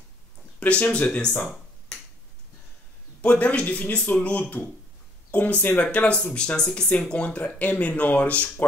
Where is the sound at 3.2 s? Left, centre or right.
Left.